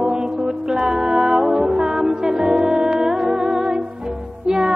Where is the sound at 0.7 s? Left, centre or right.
Centre.